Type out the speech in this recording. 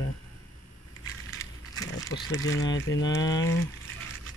Tapos lagyan natin ng